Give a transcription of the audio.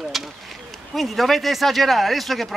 Quindi dovete esagerare, adesso che